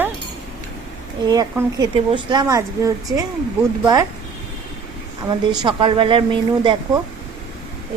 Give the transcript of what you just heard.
এই এখন খেতে বসলাম। আজকে হচ্ছে বুধবার। আমাদের সকালবেলার মেনু দেখো।